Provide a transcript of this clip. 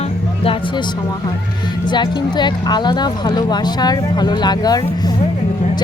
গাছের সমাহার, যা কিন্তু এক আলাদা ভালোবাসার, ভালো লাগার।